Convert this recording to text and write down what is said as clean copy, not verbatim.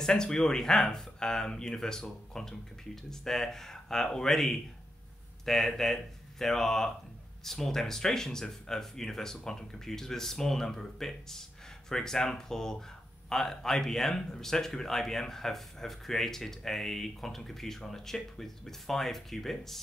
A sense, we already have universal quantum computers. There are small demonstrations of universal quantum computers with a small number of bits. For example, IBM, the research group at IBM, have created a quantum computer on a chip with 5 qubits.